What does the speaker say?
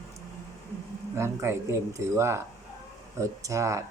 น้ำไข่เค็มถือว่ารสชาติ